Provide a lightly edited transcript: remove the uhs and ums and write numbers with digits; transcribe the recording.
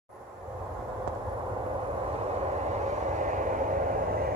(no speech)